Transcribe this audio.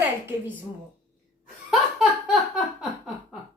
Газельки візьму.